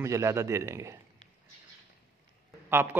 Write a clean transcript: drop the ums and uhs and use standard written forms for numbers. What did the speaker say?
मुझे अलहदा दे देंगे। आपको।